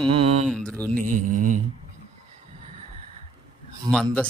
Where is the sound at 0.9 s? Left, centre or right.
Right.